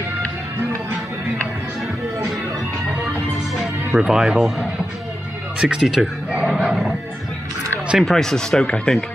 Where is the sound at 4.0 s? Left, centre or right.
Centre.